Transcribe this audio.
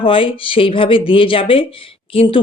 হয় সেইভাবে দিয়ে যাবে, কিন্তু।